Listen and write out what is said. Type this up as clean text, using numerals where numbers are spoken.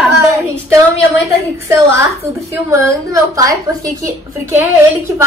Bom, gente, então a minha mãe tá aqui com o celular, tudo filmando meu pai, porque é ele que vai.